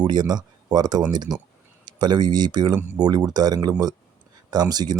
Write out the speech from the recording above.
കൂടിയെന്ന വാർത്ത വന്നിരുന്നു. പല VVIPകളും ബോളിവുഡ് താരങ്ങളും താമസിക്കുന്ന.